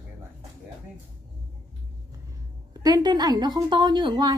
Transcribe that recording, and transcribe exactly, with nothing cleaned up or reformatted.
Trên trên ảnh nó không to như ở ngoài.